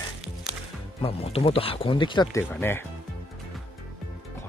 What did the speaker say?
まあもともと運んできたっていうかね。こ